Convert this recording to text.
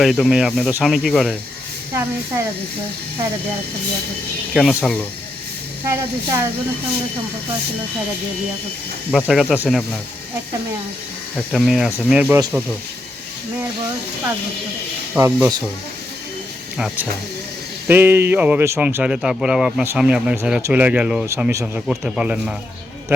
এই তো মেয়ে, আপনি তো স্বামী কি করে? স্বামী সাইরা দিছে, সাইরা দিয়ে আরেকটা বিয়া করছে। কেন ছাড়লো? সাইরা দিছে, আরেকজনের সঙ্গে সম্পর্ক আছিল, সাইরা দিয়ে বিয়া করছে। বাচ্চা কাচ্চা আছেন আপনার? একটা মেয়ে আছে। একটা মেয়ে আছে। মেয়ের বয়স কত? মেয়ের বয়স 5 বছর। 5 বছর। আচ্ছা, তো এই অভাবে সংসারে তারপর আবার আপনার স্বামী আপনাকে ছেড়ে চলে গেল, স্বামী সংসার করতে পারলেন না। তা।